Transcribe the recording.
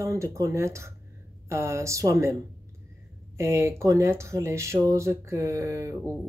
De connaître soi-même et connaître les choses que, ou